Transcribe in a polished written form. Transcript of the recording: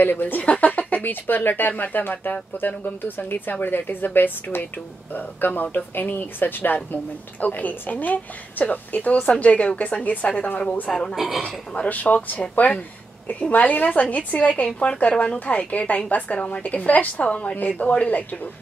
Available છે. Beach પર લટાર મારતા મારતા પોતાનું ગમતું સંગીત સાંભળે, that is the best way to come out of any such dark moment. Okay, એને ચલો, એ તો સમજાઈ ગયું કે સંગીત સાથે તમારો બહુ સારો નાતો છે, તમારો શોખ છે, પણ હિમાલીના સંગીત સિવાય કંઈ પણ કરવાનું થાય કે ટાઈમ પાસ કરવા માટે કે ફ્રેશ થવા માટે, તો what you like to do?